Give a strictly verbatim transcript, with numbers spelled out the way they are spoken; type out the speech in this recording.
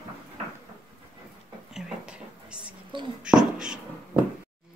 Evet, mis gibi olmuşlar.